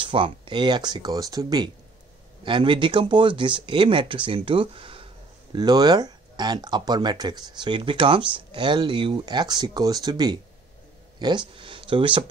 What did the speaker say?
Form AX equals to B, and we decompose this A matrix into lower and upper matrix. So it becomes LUX equals to B. Yes. So we